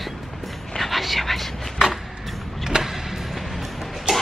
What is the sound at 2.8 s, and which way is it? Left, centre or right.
Music, centre.